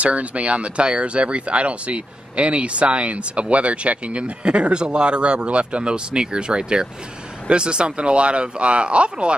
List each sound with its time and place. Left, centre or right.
0.0 s speech: right